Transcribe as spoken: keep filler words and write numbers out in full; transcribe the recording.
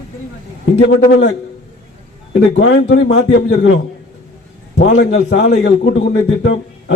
இங்கே மட்டுமல்ல, இந்த கோயம்புத்தூரை மாற்றி அமைச்சிருக்கிறோம். பாலங்கள், சாலைகள், கூட்டு குடிநீர் திட்டம்.